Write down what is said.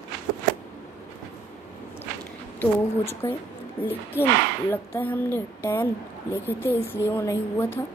तो हो चुका है, लेकिन लगता है हमने 10 लिखे थे इसलिए वो नहीं हुआ था।